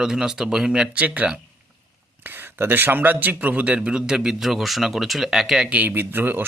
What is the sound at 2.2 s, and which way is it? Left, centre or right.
Speech, right.